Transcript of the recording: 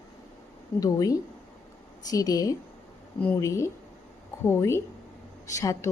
দই, চিড়ে, মুড়ি, খই, ছাতু।